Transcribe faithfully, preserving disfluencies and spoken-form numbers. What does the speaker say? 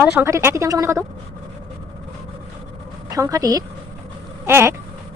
তাহলে সংখ্যাটির এক তৃতীয়াংশ মানে কত? সংখ্যাটির এক।